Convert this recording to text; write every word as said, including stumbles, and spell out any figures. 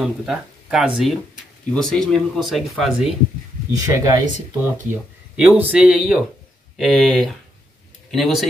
Tá? Caseiro, que vocês mesmos conseguem fazer e chegar a esse tom aqui, ó. Eu usei aí, ó, é, que nem vocês.